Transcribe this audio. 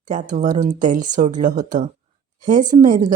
त्यात वरून तेल सोडलं होतं. हेच मेदगल.